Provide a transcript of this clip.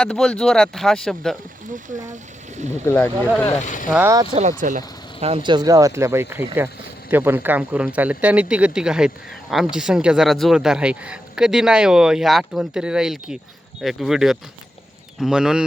बोल जोरात हा शब्द. भूक लागली तुला? हा, चला चला. आमच्याच गावातल्या बाई खायत्या, ते पण काम करून चालले. त्यांनी तिघं तिघं आहेत. आमची संख्या जरा जोरदार आहे. कधी नाही हो, ह्या आठवण तरी राहील की एक व्हिडिओत म्हणून.